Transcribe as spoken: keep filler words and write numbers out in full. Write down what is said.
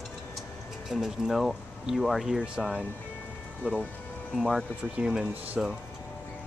And there's no you are here sign, little marker for humans, so.